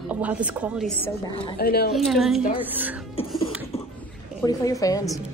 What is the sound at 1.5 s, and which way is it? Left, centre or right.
Speech, left.